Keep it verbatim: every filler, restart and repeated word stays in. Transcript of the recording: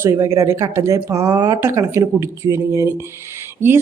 ഒഴിവാക്കി. അല്ലെങ്കിൽ കട്ടൻ ചായ പാട്ടക്കണക്കിന് കുടിക്കുമായിരുന്നു ഞാൻ. ഈ.